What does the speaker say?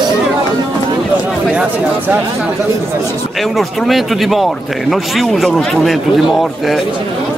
È uno strumento di morte, non si usa uno strumento di morte.